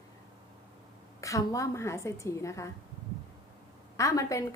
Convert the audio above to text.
คำว่ามหาเศรษฐีนะคะ มันเป็น